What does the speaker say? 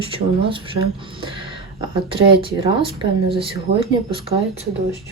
Що у нас вже третій раз, певне, за сьогодні пускається дощ.